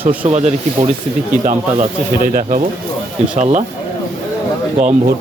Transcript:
শস্য বাজারে কি পরিস্থিতি, কি দামটা যাচ্ছে সেটাই দেখাবো ইনশাল্লাহ। গম, ভুট্টা।